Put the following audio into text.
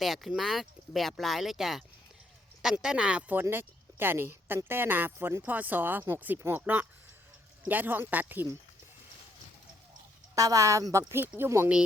ตกขึ้นมาแบบหลายเลยจ้ะ ตั้งแต่หน้าฝนนะจ้ะนี่ ตั้งแต่หน้าฝน พ.ศ. 66 เนาะ ยายทองตัดถิ่ม แต่ว่าบักพริกอยู่หม่องนี้